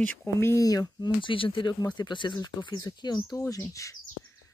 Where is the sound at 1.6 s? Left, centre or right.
Left.